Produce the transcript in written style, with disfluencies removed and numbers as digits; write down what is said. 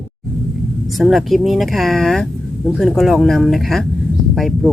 สำหรับคลิปนี้นะคะเพื่อนๆก็ลองนำนะคะ ไปปลูก